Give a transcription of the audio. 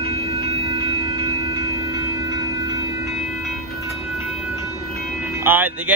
All right, the